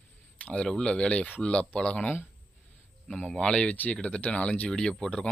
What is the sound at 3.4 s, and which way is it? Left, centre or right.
Speech, centre.